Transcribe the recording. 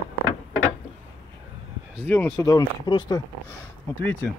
Сделано все довольно-таки просто. Вот видите,